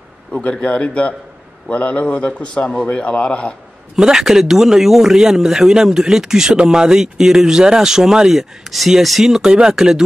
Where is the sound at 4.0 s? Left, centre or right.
Centre.